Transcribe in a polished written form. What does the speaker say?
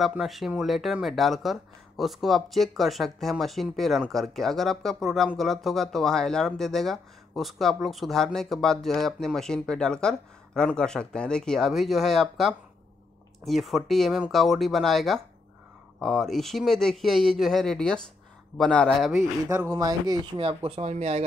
अपना सिमुलेटर में डालकर उसको आप चेक कर सकते हैं मशीन पे रन करके। अगर आपका प्रोग्राम गलत होगा तो वहाँ अलार्म दे देगा, उसको आप लोग सुधारने के बाद जो है अपने मशीन पे डालकर रन कर सकते हैं। देखिए अभी जो है आपका ये 40 mm का OD बनाएगा और इसी में देखिए ये जो है रेडियस बना रहा है। अभी इधर घुमाएंगे, इसमें आपको समझ में आएगा।